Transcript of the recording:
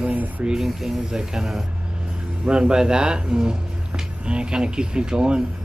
Creating things, I kind of run by that, and it kind of keeps me going.